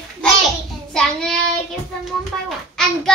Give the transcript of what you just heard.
Okay, so I'm gonna give them one by one. And go.